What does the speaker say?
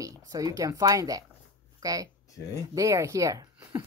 So you can find it. Okay? Okay. They are here.